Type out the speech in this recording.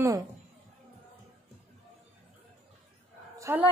Salah.